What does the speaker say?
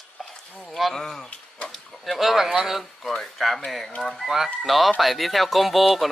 Ngon. Thêm ớt là ngon hơn. Gỏi cá mè ngon quá. Nó phải đi theo combo của.